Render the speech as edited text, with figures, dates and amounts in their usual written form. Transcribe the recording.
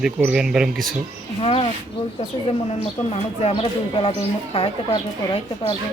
করবেন বা এরকম কিছু? হ্যাঁ, বলতেছে যে মনের মতন মানুষ যে আমরা দুই বেলা দুই মুঠ খাওয়াইতে পারবে, করাইতে পারবে।